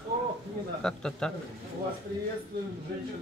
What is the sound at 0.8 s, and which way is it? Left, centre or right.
Speech, centre.